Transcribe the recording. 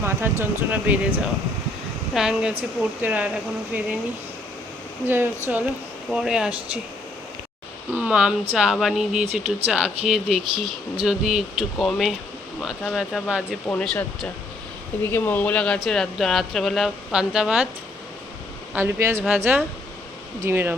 মাথার যন্ত্রণা বেড়ে যাওয়া। রায়ন গেছে পড়তে, রায়ন এখনও ফেরেনি। যাই হোক চলো পরে আসছি। মাম চা বানিয়ে দিয়েছে, একটু চা খেয়ে দেখি যদি একটু কমে মাথা ব্যথা। বাজে 6:45। এদিকে মঙ্গলা গাছে রাত্রেবেলা পান্তা ভাত, আলু পেঁয়াজ ভাজা, ডিমের।